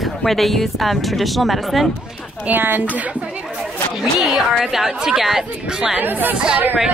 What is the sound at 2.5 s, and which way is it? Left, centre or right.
Speech, right.